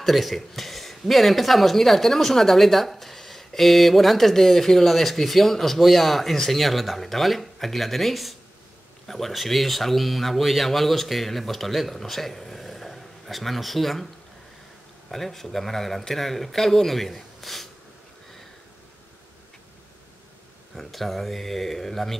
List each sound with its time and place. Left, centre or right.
0.0 s speech: centre
15.0 s speech: centre
20.7 s speech: centre